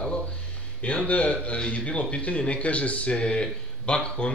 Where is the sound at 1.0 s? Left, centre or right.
Left.